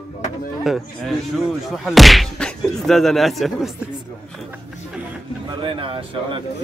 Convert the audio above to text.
شو حليت؟ أستاذ أنا اسف أستاذ. مرينا على شغلات.